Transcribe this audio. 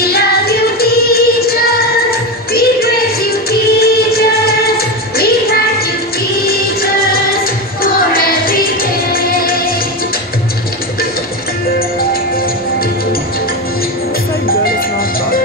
Love you, teachers. We praise you, teachers. We thank you, teachers, for everything. This side girl is not bad.